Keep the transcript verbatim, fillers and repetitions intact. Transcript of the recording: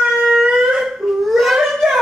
Ready, go!